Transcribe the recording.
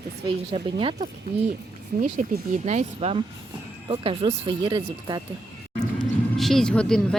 Своїх жабеняток і пізніше під'єднаюсь вам, покажу свої результати. 6 годин.